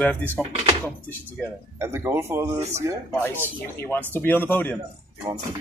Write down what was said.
Have this competition together. And the goal for this year? Well, he wants to be on the podium. He wants to be.